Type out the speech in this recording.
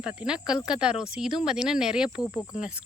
பார்த்தீங்கன்னா கல்கத்தா ரோஸ். இதுவும் பார்த்தீங்கன்னா நிறைய பூ பூக்குங்க.